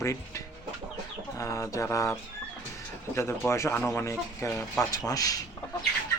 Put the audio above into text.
Breed, যাদের বয়স আনুমানিক 5 মাস।